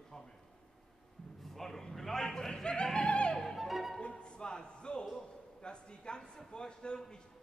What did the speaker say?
Kommen. Warum gleiten Sie? Und zwar so, dass die ganze Vorstellung nicht